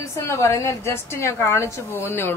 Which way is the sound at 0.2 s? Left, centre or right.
Left.